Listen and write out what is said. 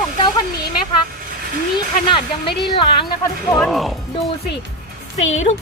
ของเจ้าคันนี้ไหมคะ นี่ขนาดยังไม่ได้ล้างนะคะทุกคน ดูสิ สีทุก